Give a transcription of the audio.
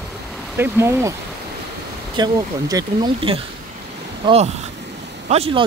Peb Hmoob thiaj ua kom ntses tu noob tiag. Tab sis los.